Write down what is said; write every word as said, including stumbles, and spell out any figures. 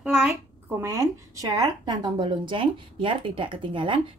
Like, komen, share, dan tombol lonceng biar tidak ketinggalan.